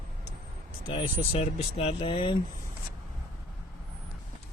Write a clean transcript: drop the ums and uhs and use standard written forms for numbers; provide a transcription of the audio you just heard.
Ito tayo sa service natin.